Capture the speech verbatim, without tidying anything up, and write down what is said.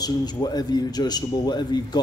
Whatever you adjustable, whatever you've got.